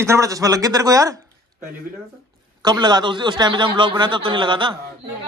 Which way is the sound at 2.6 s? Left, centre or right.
Centre.